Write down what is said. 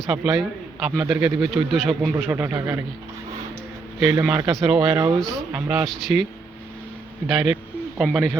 Supply আপনাদেরকে দিবে 1400-1500 টাকা আর কি। এই হলো মার্কাসের ওয়্যার হাউস। আমরা আসছি ডাইরেক্ট কোম্পানির সাথে।